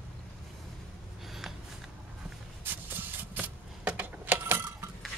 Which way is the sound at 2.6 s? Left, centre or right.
Right.